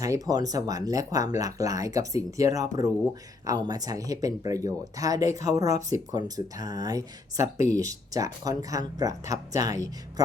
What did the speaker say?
ช้พรสวรรค์และความหลากหลายกับสิ่งที่รอบรู้ เอามาใช้ให้เป็นประโยชน์ ถ้าได้เข้ารอบ 10 คนสุดท้าย speech จะค่อนข้างประทับใจเพราะ